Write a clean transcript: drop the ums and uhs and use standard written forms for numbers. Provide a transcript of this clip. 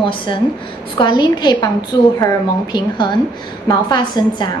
陌生。Squalene 可以帮助荷尔蒙平衡、毛发生长。